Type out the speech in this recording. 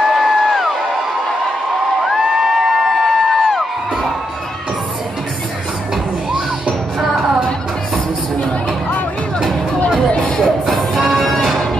Six. Squish. Uh-oh. Cicero. Delicious.